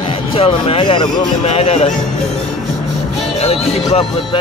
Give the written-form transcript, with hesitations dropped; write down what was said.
I tell him, man, I got a roomie, man. I gotta keep up with.